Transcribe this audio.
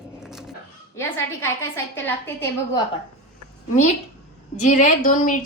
यासाठी काय काय साहित्य लागते ते बघू आपण. मीठ, जिरे, 2 मिरची.